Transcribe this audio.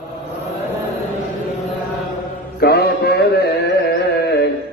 কবরে।